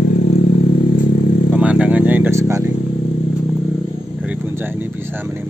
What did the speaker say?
Pemandangannya indah sekali. Dari puncak ini bisa menikmati.